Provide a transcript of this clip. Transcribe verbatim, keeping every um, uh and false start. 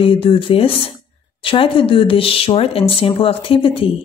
You do this? Try to do this short and simple activity.